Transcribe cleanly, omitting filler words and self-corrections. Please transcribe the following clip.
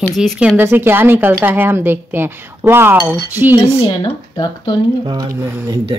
जी इसके अंदर से क्या निकलता है हम देखते हैं। वाओ, चीज नहीं है ना, डक तो नहीं है। हाँ, नहीं।